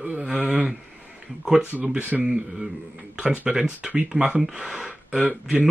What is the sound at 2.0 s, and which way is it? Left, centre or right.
Speech, right.